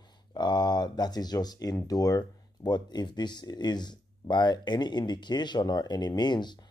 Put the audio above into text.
That is just indoor. But if this is by any indication or any means